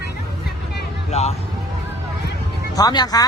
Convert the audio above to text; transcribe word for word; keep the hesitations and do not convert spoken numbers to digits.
เหรอ พร้อมยังคะ